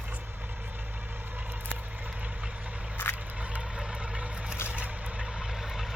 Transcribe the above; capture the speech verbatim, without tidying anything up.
(no speech)